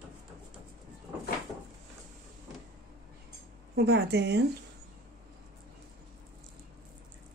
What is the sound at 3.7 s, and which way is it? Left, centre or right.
Speech, right.